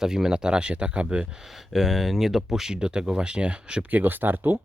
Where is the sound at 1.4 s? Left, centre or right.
Centre.